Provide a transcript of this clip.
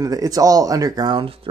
It's all underground.